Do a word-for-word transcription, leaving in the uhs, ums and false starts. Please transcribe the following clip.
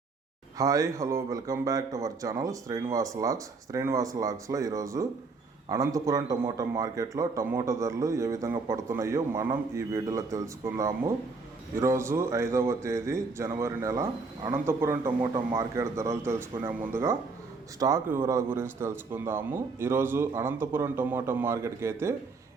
Hi, hello, welcome back to our channel Srinivas vlogs. Srinivas లాక్స్లో ఈరోజు Anantapuram tomato మార్కెట్లో tomato ధరలు ఏ విధంగా పడుతున్నాయో మనం ఈ వీడియోలో తెలుసుకుందాము. ఈరోజు ఐదవ తేదీ జనవరి నెల. అనంతపురం టమోటా మార్కెట్ ధరలు తెలుసుకునే ముందుగా స్టాక్ వివరాల గురించి తెలుసుకుందాము. ఈరోజు అనంతపురం టమోటా మార్కెట్కి అయితే.